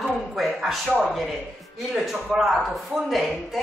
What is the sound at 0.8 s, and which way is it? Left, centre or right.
Speech, right.